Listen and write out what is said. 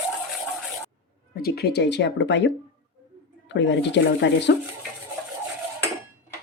હજી ખેંચાય છે આપણો પાયો, થોડી વાર હજી ચલાવતા રહેશું.